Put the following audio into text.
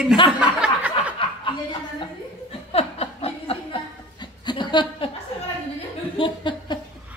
Iya, nyatanya sih. Gini sih, Mbak. Masa malah gini.